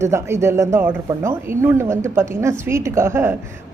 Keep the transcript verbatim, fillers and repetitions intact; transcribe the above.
இதுதான், இதெல்லாம் தான் ஆர்டர் பண்ணோம். இன்னொன்று வந்து பார்த்திங்கன்னா ஸ்வீட்டுக்காக.